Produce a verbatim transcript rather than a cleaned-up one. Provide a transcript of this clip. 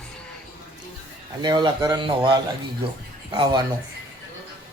અને ઓલા કરણનો વા લાગી ગયો આવવાનો.